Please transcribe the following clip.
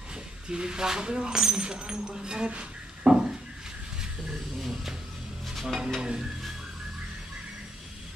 Di kelangkep yo, anu koret.